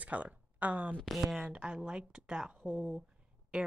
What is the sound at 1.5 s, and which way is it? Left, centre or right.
Speech, right.